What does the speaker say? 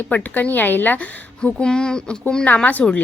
पटकन यायला हुकुमनामा सोडला.